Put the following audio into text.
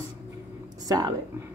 Salad.